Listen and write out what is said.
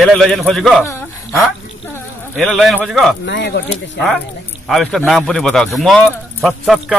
यसलाई लैजानु खोजेको? यसलाई लैजानु खोजेको? अब यसको नाम पनि बताउँछु म। सतसतका।